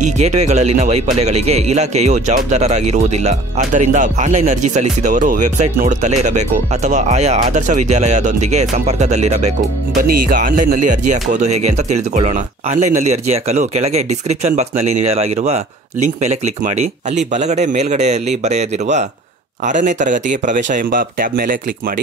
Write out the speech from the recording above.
ಈ ಗೇಟ್ವೇಗಳಲ್ಲಿನ ವೈಫಲ್ಯಗಳಿಗೆ ಇಲಾಖೆಯು ಜವಾಬ್ದಾರರಾಗಿರುವುದಿಲ್ಲ. ಆದ್ದರಿಂದ ಆನ್ಲೈನ್ ಅರ್ಜಿ ಸಲ್ಲಿಸಿದವರು ವೆಬ್ಸೈಟ್ ನೋಡುತ್ತಲೇ ಇರಬೇಕು ಅಥವಾ ಆಯಾ ಆದರ್ಶ ವಿದ್ಯಾಲಯದೊಂದಿಗೆ ಸಂಪರ್ಕದಲ್ಲಿರಬೇಕು. ಬನ್ನಿ ಈಗ ಆನ್ಲೈನ್ನಲ್ಲಿ ಅರ್ಜಿ ಹಾಕುವುದು ಹೇಗೆ ಅಂತ ತಿಳಿದುಕೊಳ್ಳೋಣ. ಆನ್ಲೈನ್ನಲ್ಲಿ ಅರ್ಜಿ ಹಾಕಲು ಕೆಳಗೆ ಡಿಸ್ಕ್ರಿಪ್ಷನ್ ಬಾಕ್ಸ್ನಲ್ಲಿ ನೀಡಲಾಗಿರುವ ಲಿಂಕ್ ಮೇಲೆ ಕ್ಲಿಕ್ ಮಾಡಿ. ಅಲ್ಲಿ ಬಲಗಡೆ ಮೇಲ್ಗಡೆಯಲ್ಲಿ ಬರೆಯದಿರುವ 6ನೇ ತರಗತಿಗೆ ಪ್ರವೇಶ ಎಂಬ ಟ್ಯಾಬ್ ಮೇಲೆ ಕ್ಲಿಕ್ ಮಾಡಿ.